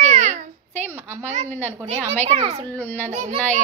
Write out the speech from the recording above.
Same అమ్మాయి ఉంది అనుకోండి, అమాయక నుసులు ఉన్నాయి.